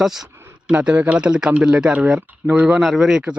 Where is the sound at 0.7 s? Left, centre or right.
Right.